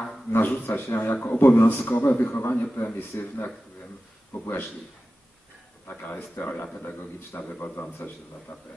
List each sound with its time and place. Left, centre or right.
0.3 s a man's voice: left
5.9 s a man's voice: left